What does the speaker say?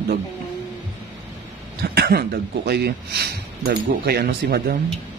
Dagko kay ano si madam.